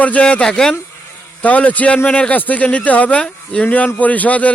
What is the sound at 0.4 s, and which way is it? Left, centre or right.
Speech, centre.